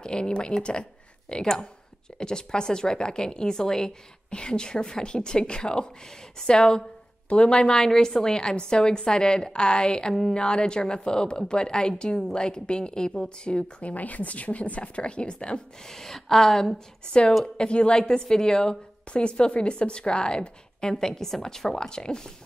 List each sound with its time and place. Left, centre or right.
0.0 s speech: left
7.7 s speech: centre
13.9 s a woman's voice: left
15.9 s a woman's voice: centre
17.6 s speech: left
20.9 s a woman's voice: centre